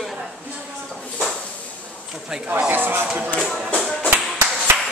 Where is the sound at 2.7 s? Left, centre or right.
Right.